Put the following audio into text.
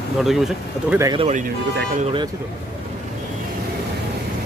ধর দেখি বসে, তোকে দেখাতে পারিনি আমি, because এক হাতে ধরে আছি তো।